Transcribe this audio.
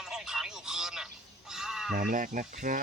น้ำแรกนะครับ